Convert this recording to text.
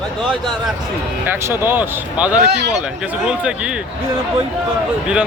110। বাজারে কি বলে, কিছু বলছে কি? 92।